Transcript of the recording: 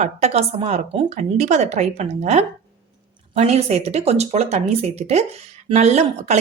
அட்டகாசமாக இருக்கும். கண்டிப்பாக அதை ட்ரை பண்ணுங்கள். பன்னீர் சேர்த்துட்டு கொஞ்சம் போல் தண்ணி சேர்த்துட்டு நல்லா.